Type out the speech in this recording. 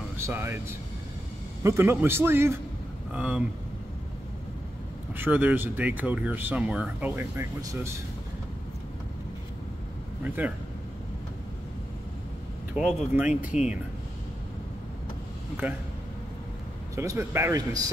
On the sides. Nothing up my sleeve. I'm sure there's a date code here somewhere. Oh, wait, wait, what's this? Right there. 12 of 19. Okay. So this battery's been